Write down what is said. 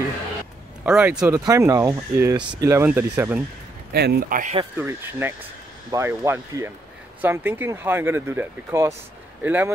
Alright, so the time now is 11:37 and I have to reach NEX by 1 p.m. So I'm thinking how I'm gonna do that because 11.